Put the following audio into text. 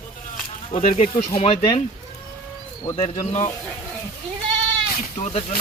ওদেরকে একটু সময় দেন, ওদের জন্য একটু ওদের জন্য।